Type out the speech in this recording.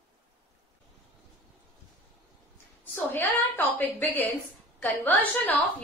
So here our topic begins, conversion of